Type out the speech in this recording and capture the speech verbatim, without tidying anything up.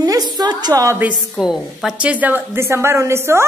उन्नीस सौ चौबीस को, पच्चीस दिसंबर उन्नीस सौ।